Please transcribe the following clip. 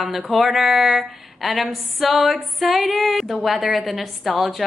The corner, and I'm so excited. The weather, the nostalgia.